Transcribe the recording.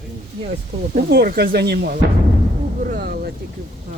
Я ось коло там Уборка занимала. Убрала тільки.